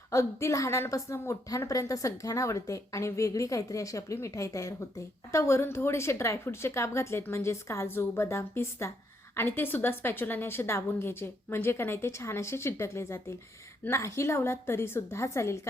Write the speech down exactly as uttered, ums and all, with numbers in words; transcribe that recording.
अगदी लहानांपासून मोठ्यांपर्यंत सगळ्यांना आवडते आणि वेगळी काहीतरी अशी आपली मिठाई तयार होते. आता वरून थोडेसे ड्रायफ्रूटचे काप घातलेत, म्हणजेच काजू, बदाम, पिस्ता, आणि ते सुद्धा स्पॅच्युलाने असे दाबून घ्यायचे, म्हणजे का नाही ते छान असे चिटकले जातील. नाही लावला तरी सुद्धा चालेल.